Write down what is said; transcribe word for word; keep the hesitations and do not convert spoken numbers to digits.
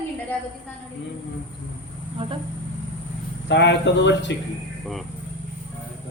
താഴത്തത് വലിച്ചേക്ക്. ഉം.